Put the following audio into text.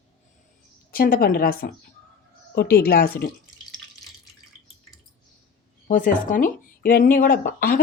చింతపండు రసం ఒక టీ గ్లాసుడు పోసేసుకొని ఇవన్నీ కూడా బాగా.